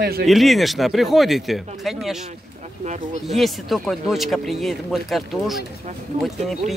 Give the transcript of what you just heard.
Ильинична, приходите? Конечно. Если только дочка приедет, будет картошку, будет не приедет.